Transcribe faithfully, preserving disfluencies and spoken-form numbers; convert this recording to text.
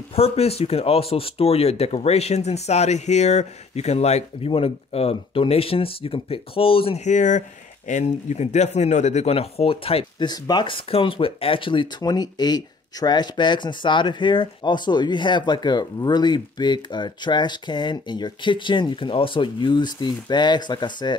Purpose, you can also store your decorations inside of here. You can, like, if you want to uh, donations, you can pick clothes in here, and you can definitely know that they're gonna hold tight. This box comes with actually twenty-eight trash bags inside of here. Also, if you have like a really big uh, trash can in your kitchen, you can also use these bags. Like I said,